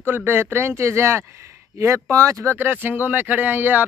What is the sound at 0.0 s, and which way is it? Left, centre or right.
Speech, right.